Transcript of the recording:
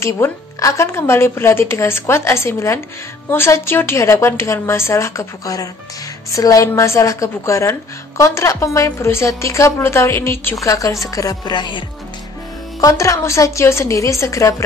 Meskipun akan kembali berlatih dengan skuad AC Milan, Musacchio dihadapkan dengan masalah kebugaran. Selain masalah kebugaran, kontrak pemain berusia 30 tahun ini juga akan segera berakhir. Kontrak Musacchio sendiri segera